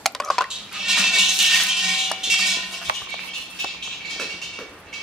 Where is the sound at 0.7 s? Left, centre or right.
Centre.